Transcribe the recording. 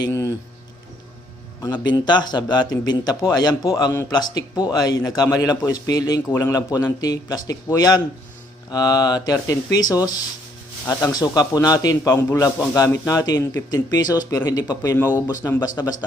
Mga binta, sa ating binta po. Ayan po, ang plastic po ay nagkamali lang po spelling, kulang lang po ng T. Plastic po yan. 13 pesos. At ang suka po natin, paungbula po ang gamit natin, 15 pesos, pero hindi pa po yan mauubos ng basta-basta.